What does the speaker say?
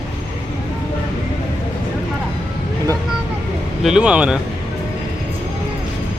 എന്താ ലുലു മാമനാ?